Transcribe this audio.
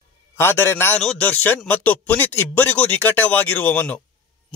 ಆದರೆ ನಾನು ದರ್ಶನ್ ಮತ್ತು ಪುನೀತ್ ಇಬ್ಬರಿಗೂ ನಿಕಟವಾಗಿರುವವನು.